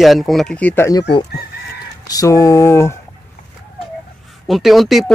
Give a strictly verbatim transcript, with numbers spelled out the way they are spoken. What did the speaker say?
Yan, kung nakikita nyo po. So, unti-unti po.